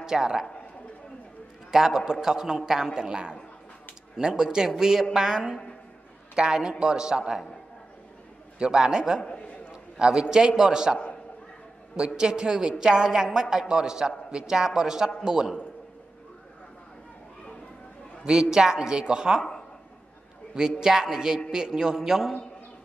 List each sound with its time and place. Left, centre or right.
0.0 s a man's voice: centre
1.7 s a woman's voice: centre
8.5 s a woman's voice: right
9.7 s a sound: right
10.3 s a woman's voice: centre
12.2 s a woman's voice: centre
18.2 s a woman's voice: centre
20.8 s a woman's voice: centre